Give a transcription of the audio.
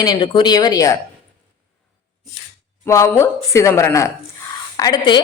என்று கூறியவர் யார்? வ.உ. சிதம்பரனார். அடுத்து